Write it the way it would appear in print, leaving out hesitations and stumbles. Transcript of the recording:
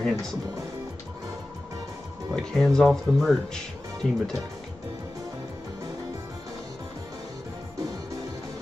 Hands off. Like hands off the merch, Team Attack.